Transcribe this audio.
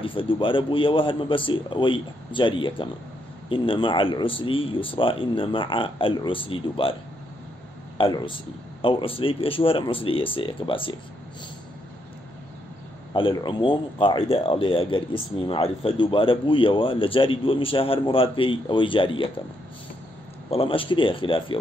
دووبارە بوویەوە هەر مەبەست ئەوەی جاری یەکەمە. إن مع العسر يسرا، إن مع العسر دووبارە العسر، ئەو عسرەی پێشوە هەر ئەم عسرەی ئێسەیە کە باسێک. على العموم قاعدة ئەڵێ ئەگەر اسمی معرفە دووبارە بوویەوە لە جاری دووەمیشە هەر مراد پێی ئەوەی جاری یەکەمە، بەڵام ئەشکرەیە خلافی.